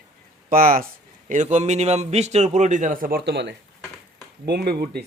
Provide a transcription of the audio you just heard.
5, এরকম মিনিমাম 20টার উপরে ডিজাইন আছে বর্তমানে বোম্বে বুটিক্স।